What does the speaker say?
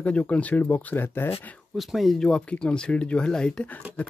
का जो concealed box रहता है उसमें ये जो आपकी कंसील्ड जो है लाइट।